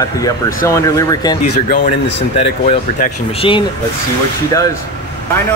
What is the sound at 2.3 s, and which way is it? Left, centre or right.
Speech, left.